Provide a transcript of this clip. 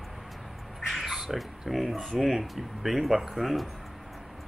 Consegue ter um zoom aqui bem bacana.